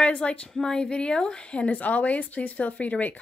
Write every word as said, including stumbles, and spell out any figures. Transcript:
You guys liked my video, and as always, please feel free to rate,